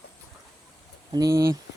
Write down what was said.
आणि.